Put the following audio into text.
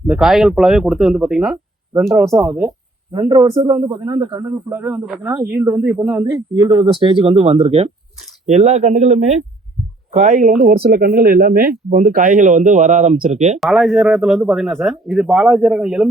இந்த காய்கள் ஃபுல்லாகவே கொடுத்து வந்து பார்த்தீங்கன்னா 2.5 வருஷம் ஆகுது. 2.5 வருஷத்துல வந்து பார்த்தீங்கன்னா இந்த கன்றுகள் ஃபுல்லாகவே வந்து பார்த்தீங்கன்னா ஈல்டு வந்து இப்போ தான் வந்து ஈல்டு வந்த ஸ்டேஜுக்கு வந்து வந்திருக்கு. எல்லா கன்றுகளுமே காய்கள் வந்து ஒரு சில கன்றுகள் எல்லாமே இப்போ வந்து காய்களை வந்து வர ஆரம்பிச்சிருக்கு. பாலாஜி ரகத்துல வந்து பார்த்தீங்கன்னா சார், இது பாலாஜி ரகம்.